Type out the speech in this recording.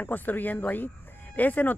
Construyendo ahí. Ese no.